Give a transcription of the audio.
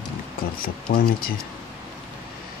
Карта памяти.